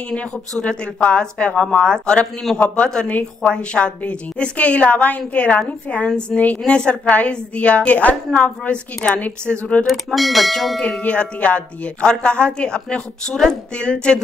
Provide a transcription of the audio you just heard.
इन्हें खूबसूरत अल्फाज, पैगामात और अपनी मोहब्बत और नेक ख्वाहिशात भेजी। इसके अलावा इनके ईरानी फैंस ने इन्हें सरप्राइज दिया कि अल्फ नवरोज़ की जानिब से जरूरतमंद बच्चों के लिए अतियात दिए और कहा कि अपने खूबसूरत दिल से।